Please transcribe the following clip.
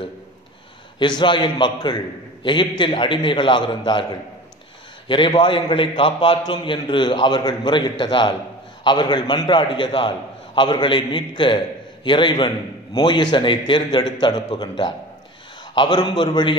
இஸ்ராயேல் மக்கள் எகிப்தில் அடிமைகளாக இருந்தார்கள். இறைவா எங்களை காப்பாற்றும் என்று அவர்கள் முறையிட்டதால், அவர்கள் மன்றாடியதால் அவர்களை மீட்க இறைவன் மோயிசனை தேர்ந்தெடுத்து அனுப்புகின்றார். அவரும் ஒரு வழி.